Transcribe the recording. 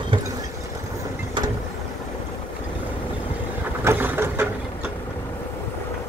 (no speech)